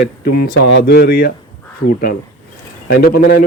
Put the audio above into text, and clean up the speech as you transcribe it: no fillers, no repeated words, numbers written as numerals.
ഏറ്റവും സ്വാദേറിയ ഫ്രൂട്ടാണ്. അതിന്റെ ഒപ്പം തന്നെ അതിന്.